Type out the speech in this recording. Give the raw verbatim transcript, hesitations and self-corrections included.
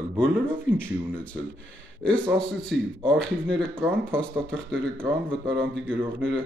Բոլորովին չի ունեցել։ Էս ասեցի, արխիվները կան, փաստաթղթերը կան, վտարանդի գրողները։